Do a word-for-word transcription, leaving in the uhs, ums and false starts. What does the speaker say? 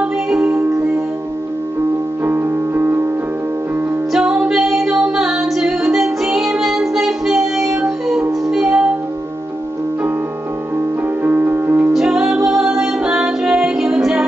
Be clear. Don't pay no mind to the demons, they fill you with fear. Trouble, it might drag you down.